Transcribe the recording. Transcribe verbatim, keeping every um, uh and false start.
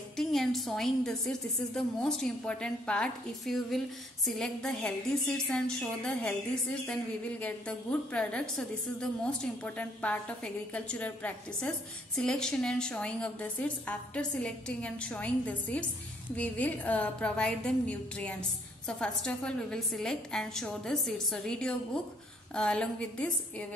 And sowing the seeds, this is the most important part. If you will select the healthy seeds and sow the healthy seeds, then we will get the good product. So this is the most important part of agricultural practices, selection and sowing of the seeds. After selecting and sowing the seeds, we will uh, provide them nutrients. So first of all, we will select and sow the seeds. So read your book. Uh, along with this, you will